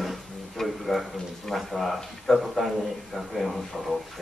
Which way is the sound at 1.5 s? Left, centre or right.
Centre.